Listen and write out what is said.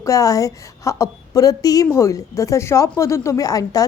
आहे हा अप्रतिम होईल. जसं शॉपमधून तुम्ही आणता.